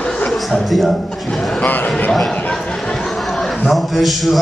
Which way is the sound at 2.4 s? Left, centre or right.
Left.